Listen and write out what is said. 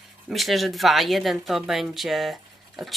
Myślę, że dwa. Jeden to będzie